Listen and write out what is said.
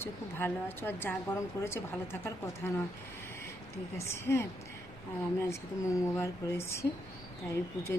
খুব ভালো আছো। আর যা গরম করেছে ভালো থাকার কথা নয়, ঠিক আছে। আর আমি আজকে তো মঙ্গলবার করেছি, তাই পুজো।